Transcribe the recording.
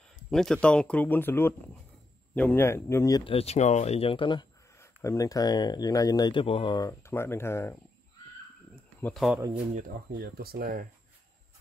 នេះទៅតងគ្រូប៊ុនសលួត ខ្ញុំញ៉ាខ្ញុំញាតឆ្ងល់អីចឹងទៅណា ហើយមិនដឹងថាយ៉ាងណាយ៉ាងណីទេ ព្រោះអាត្មាដឹងថាមកថតឲ្យញោមញាតអស់គ្នាទស្សនា។